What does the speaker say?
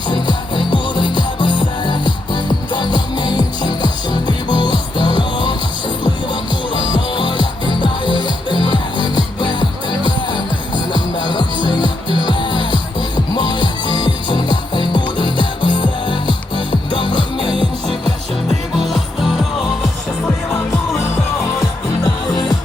Хай буде в тебе все. Добромінчика, щоб ти була здорова, щаслива була доля. Вітаю я тебе, тебе, тебе, з днем народження тебе, моя дівчинка, хай буде в тебе все. Добромінчика, щоб ти була здорова, щаслива була доля. Вітаю я.